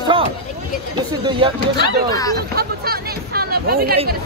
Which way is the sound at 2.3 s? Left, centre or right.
Right.